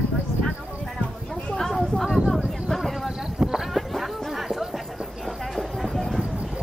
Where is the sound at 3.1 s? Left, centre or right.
Centre.